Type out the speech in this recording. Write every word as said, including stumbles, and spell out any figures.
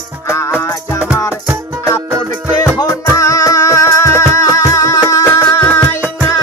আজ আমার আপন কেহ নাই।